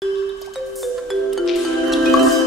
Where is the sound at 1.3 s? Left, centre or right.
Centre.